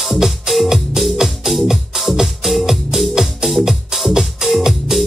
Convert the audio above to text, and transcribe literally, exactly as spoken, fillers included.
(no speech)